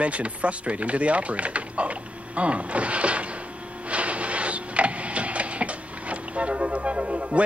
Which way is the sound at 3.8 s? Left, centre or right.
Right.